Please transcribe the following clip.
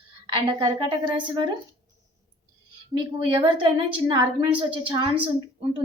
And కర్కాటక రాశి వారు, మీకు ఎవరితో అయినా చిన్న ఆర్గ్యుమెంట్స్ వచ్చే ఛాన్స్ ఉంటుంది.